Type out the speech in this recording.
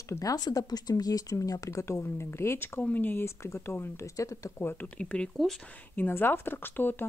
Что мясо, допустим, есть у меня приготовленное, гречка у меня есть приготовленная. То есть это такое, тут и перекус, и на завтрак что-то.